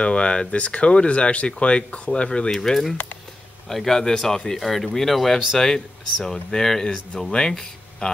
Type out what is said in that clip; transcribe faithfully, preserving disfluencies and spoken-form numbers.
So uh, this code is actually quite cleverly written. I got this off the Arduino website, so there is the link.